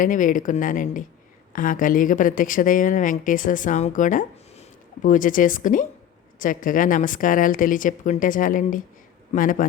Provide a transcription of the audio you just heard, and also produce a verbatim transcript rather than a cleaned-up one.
వేడుకున్నానండి. ఆ కలియుగ ప్రత్యక్ష దైవమైన వెంకటేశ్వర స్వామి కూడా పూజ చేసుకుని చక్కగా నమస్కారాలు తెలియచెప్పుకుంటే చాలండి, మన పని.